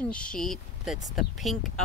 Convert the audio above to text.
Sheet that's the pink.